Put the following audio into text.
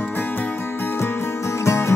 (no speech)